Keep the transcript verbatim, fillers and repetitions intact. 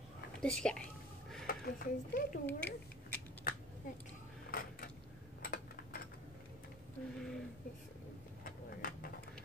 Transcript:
This guy. This is the door. Look. This is the door.